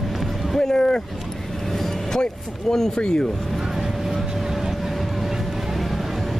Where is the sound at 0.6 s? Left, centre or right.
Left.